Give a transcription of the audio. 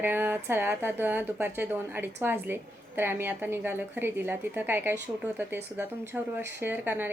तर चला, आता दुपारचे 2-2:30 वाजले, तर आम्ही आता निघालो खरेदीला. तिथं काय काय शूट होतं ते सुद्धा तुमच्याबरोबर शेअर करणार.